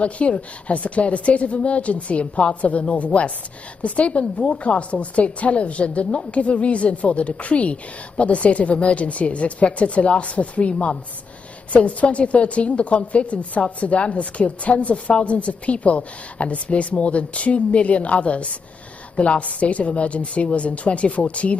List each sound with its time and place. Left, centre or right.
0.0 s a woman's voice: left
11.7 s a woman's voice: left